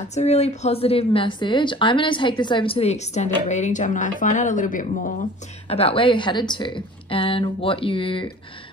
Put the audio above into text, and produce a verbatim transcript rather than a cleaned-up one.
That's a really positive message. I'm going to take this over to the extended reading, Gemini, find out a little bit more about where you're headed to and what you